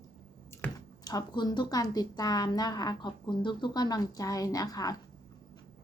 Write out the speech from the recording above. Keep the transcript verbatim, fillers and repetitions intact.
ขอบคุณทุกการติดตามนะคะ ขอบคุณทุกๆกำลังใจนะคะ